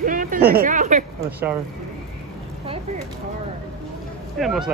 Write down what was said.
In the shower. In the shower. Probably for your car. Yeah, most likely.